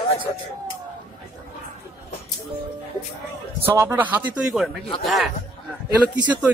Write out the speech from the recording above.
সব আপনারা হাতে তৈরি করেন নাকি? হ্যাঁ। এগুলো কিসের তৈরি?